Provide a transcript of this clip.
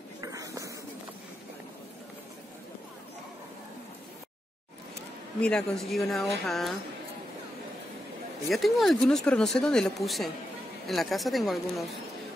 Mira, conseguí una hoja. Yo tengo algunos, pero no sé dónde lo puse. En la casa tengo algunos.